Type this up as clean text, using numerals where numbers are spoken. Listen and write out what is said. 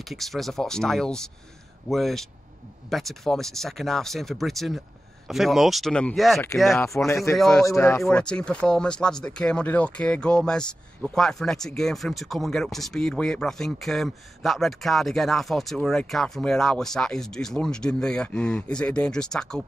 Kicks for us. I thought Styles were better performance in the second half. Same for Britain. I think most of them second half, wasn't it? I think it were a team performance. Lads that came on did okay. Gomez, it was quite a frenetic game for him to come and get up to speed with it. But I think that red card again, I thought it were a red card from where I was sat. He's lunged in there. Is it a dangerous tackle?